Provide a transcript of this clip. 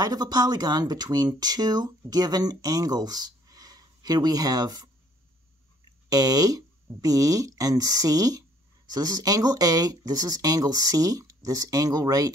Of a polygon between two given angles. Here we have A, B, and C. So this is angle A, this is angle C, this angle right